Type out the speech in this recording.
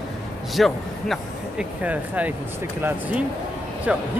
Zo, nou, ik ga even een stukje laten zien. Zo, hier.